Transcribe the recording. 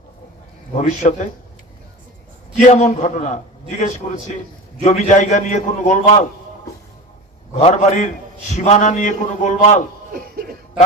ভবিষ্যতে কি এমন ঘটনা জিজ্ঞেস করেছি, জমি জায়গা নিয়ে কোনো গোলমাল, ঘর বাড়ির সীমানা নিয়ে কোনো গোলমাল?